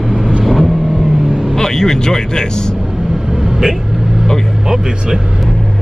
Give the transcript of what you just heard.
Oh, you enjoyed this. Me? Oh yeah. Obviously.